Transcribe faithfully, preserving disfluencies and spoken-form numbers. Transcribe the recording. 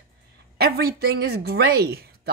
Everything is gray,